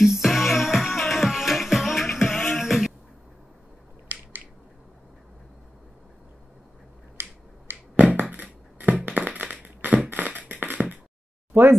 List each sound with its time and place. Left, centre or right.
0.0 s music: centre
7.2 s finger snapping: right
7.9 s crushing: right
10.0 s beatboxing: right
11.5 s speech: right